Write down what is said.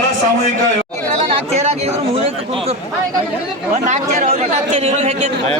ಸಾಮೂಹಿಕ. ನಾಲ್ಕು ಚೇರ್ ಹಾಕಿದ್ರು ಮೂರಕ್ಕೆ ಕುಂತರು. ಒಂದ್ ನಾಲ್ಕು ಚೇರ್ ಅವ್ರಿಗೆ, ನಾಲ್ಕು ಚೇರ್ ಇವ್ರಿಗೆ ಹಾಕಿದ್ರು.